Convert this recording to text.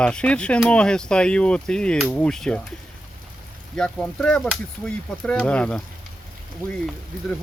Ширше ноги стають і вужче. Да. Як вам треба, під свої потреби ви відрегулюєте.